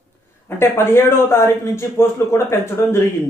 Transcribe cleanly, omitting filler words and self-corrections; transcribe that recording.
అంటే 17వ తారీఖు నుంచి పోస్టులు కూడా పెంచడం జరిగింది.